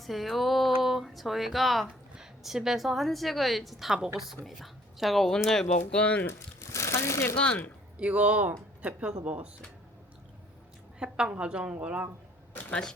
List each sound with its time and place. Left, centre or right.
0.0 s a woman's voice: centre
6.2 s speech: left
7.3 s speech: centre
7.9 s a woman's voice: centre
11.0 s a woman's voice: centre
12.5 s a sound: left